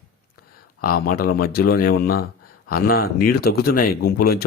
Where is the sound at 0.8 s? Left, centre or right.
Left.